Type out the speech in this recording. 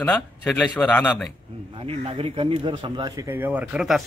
छेडल्याशिवाय राहणार नाही. आणि नागरिकांनी जर समजा असे काही व्यवहार करत असेल.